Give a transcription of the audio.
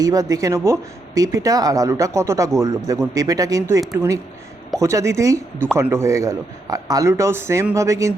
এইবার দেখে নেবো পেঁপেটা আর আলুটা কতটা গলল। দেখুন পেঁপেটা কিন্তু একটুখানি খোঁচা দিতেই দুখণ্ড হয়ে গেল, আর আলুটাও সেমভাবে কিন্তু।